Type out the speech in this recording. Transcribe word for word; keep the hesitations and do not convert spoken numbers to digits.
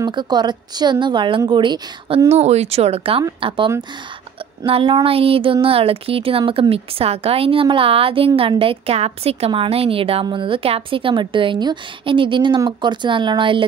നമുക്ക് കുറച്ചൊന്ന് വെള്ളം കൂടി ഒന്ന് ഒഴിച്ചു കൊടുക്കാം. അപ്പം നല്ലോണം ഇനി ഇതൊന്ന് ഇളക്കിയിട്ട് നമുക്ക് മിക്സ് ആക്കാം. ഇനി നമ്മൾ ആദ്യം കണ്ട ക്യാപ്സിക്കമാണ് ഇനി ഇടാൻ പോകുന്നത്. ക്യാപ്സിക്കം ഇട്ട് കഴിഞ്ഞു. ഇനി ഇതിന് നമുക്ക് കുറച്ച് നല്ലോണം.